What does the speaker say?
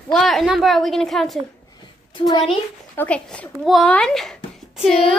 What number are we gonna count to? 20? Okay. 1, 2,